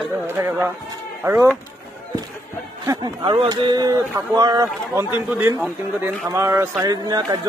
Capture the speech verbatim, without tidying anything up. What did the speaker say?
হৈ থাকে বা। আৰু আৰু আজি ফাকুৱাৰ অন্তিমটো দিন। অন্তিমটো দিন। আমাৰ চাৰিদিনীয়া কাৰ্য।